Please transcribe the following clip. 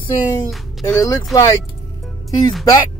Scene, and it looks like he's back.